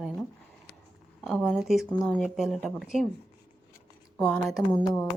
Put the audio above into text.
నేను అవన్నీ తీసుకుందామని చెప్పి వెళ్ళేటప్పటికి వాన అయితే ముందు.